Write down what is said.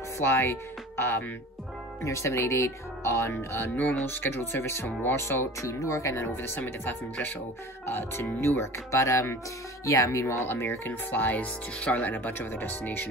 Fly their 788 on normal scheduled service from Warsaw to Newark, and then over the summer they fly from Rzeszów to Newark. But yeah, meanwhile, American flies to Charlotte and a bunch of other destinations.